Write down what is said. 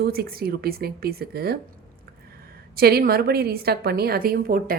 260 rupees neck பீஸுக்கு. சரின்னு மறுபடியும் restock பண்ணி அதையும் போட்டேன்.